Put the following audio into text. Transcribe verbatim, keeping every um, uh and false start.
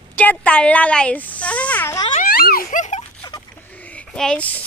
തള്ള guys. Guys.